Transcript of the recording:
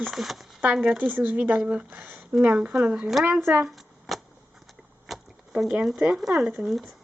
Tak, gratis już widać, bo miałem Buffona w naszej zamiance. Pogięty, ale to nic.